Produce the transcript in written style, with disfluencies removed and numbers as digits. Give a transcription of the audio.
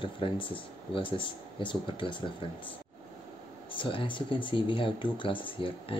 References versus a superclass reference. So as you can see, we have two classes here, and